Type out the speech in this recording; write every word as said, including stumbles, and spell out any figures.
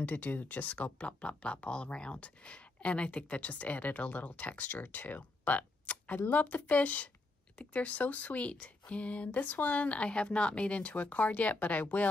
To do just go blop, blop, blop all around. And I think that just added a little texture too. But I love the fish. I think they're so sweet. And this one I have not made into a card yet, but I will.